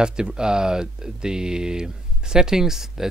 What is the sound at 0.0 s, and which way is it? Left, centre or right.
Speech, centre.